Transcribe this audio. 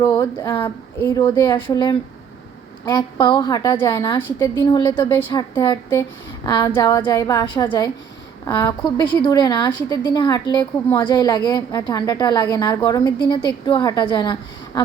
রোদ, এই রোদে আসলে এক পাও হাঁটা যায় না। শীতের দিন হলে তো বেশ হাঁটতে হাঁটতে যাওয়া যায় বা আসা যায়, খুব বেশি দূরে না। শীতের দিনে হাঁটলে খুব মজাই লাগে, ঠান্ডাটা লাগে না। আর গরমের দিনে তো একটুও হাঁটা যায় না।